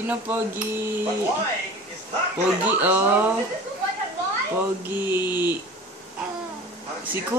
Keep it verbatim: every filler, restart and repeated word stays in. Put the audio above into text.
Sino pogi? Pogi oh. Pogi. Si.